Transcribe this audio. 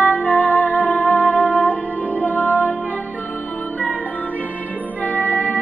Porque tú me lo dices.